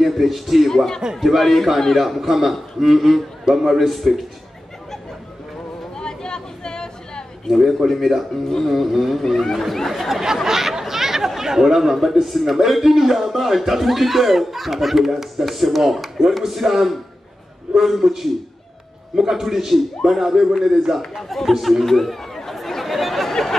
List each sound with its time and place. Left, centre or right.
0.0 s a man's voice: centre
5.9 s chatter: left
7.4 s speech: centre
10.2 s speech: centre
17.7 s a man's voice: right
18.0 s a man's voice: centre
21.2 s speech: centre
21.8 s chatter: centre